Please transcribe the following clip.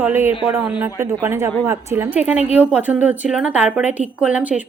চলো এরপর অন্য একটা দোকানে যাব ভাবছিলাম, সেখানে গিয়েও পছন্দ হচ্ছিল না। তারপরে ঠিক করলাম শেষ।